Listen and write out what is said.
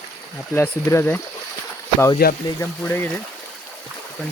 आपल्या सुधरत आहे. भाऊजी आपले एकदम पुढे गेले. पण.